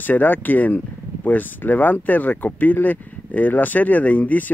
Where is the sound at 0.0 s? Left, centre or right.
Left.